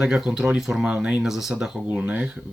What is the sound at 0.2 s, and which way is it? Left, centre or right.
Speech, centre.